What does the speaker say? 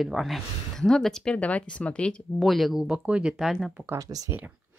Вами. Ну да, теперь давайте смотреть более глубоко и детально по каждой сфере.